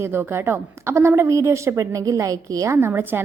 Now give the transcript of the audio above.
ചെയ്ത് നോക്കുക കേട്ടോ. അപ്പം നമ്മുടെ വീഡിയോ ഇഷ്ടപ്പെട്ടിട്ടുണ്ടെങ്കിൽ ലൈക്ക് ചെയ്യുക, നമ്മുടെ ചാനൽ.